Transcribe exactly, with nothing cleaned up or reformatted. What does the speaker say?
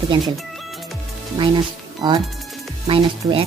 Cancel, minus or minus two x.